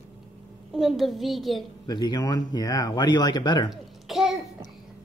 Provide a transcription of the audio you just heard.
No, the vegan. The vegan one? Yeah. Why do you like it better? Because